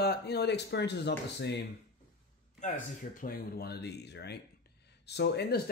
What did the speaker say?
But, you know, the experience is not the same as if you're playing with one of these, right? So in this